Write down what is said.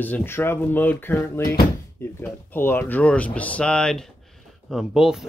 Is in travel mode currently. You've got pull-out drawers beside on both